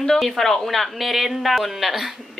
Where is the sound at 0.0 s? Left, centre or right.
Centre.